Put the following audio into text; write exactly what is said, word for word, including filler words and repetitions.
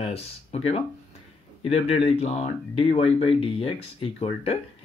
S. ஓகேவா? இதை எப்படி எழுதிக்கலாம்? Dy by dx equal to.